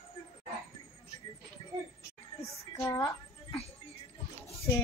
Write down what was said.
इसका।